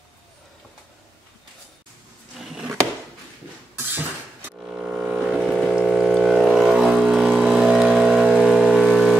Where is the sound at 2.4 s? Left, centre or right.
Centre.